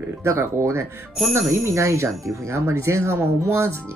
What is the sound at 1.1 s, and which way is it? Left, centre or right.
Speech, centre.